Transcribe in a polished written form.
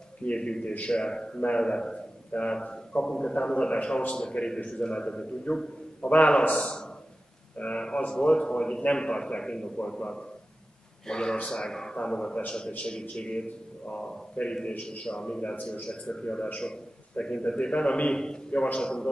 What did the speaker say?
Kiépítése mellett. Tehát kapunk-e támogatást ahhoz, hogy a kerítést üzemeltetni tudjuk? A válasz az volt, hogy nem tartják indokoltnak Magyarország támogatását és segítségét a kerítés és a migrációs extra kiadások tekintetében. A mi javaslatunk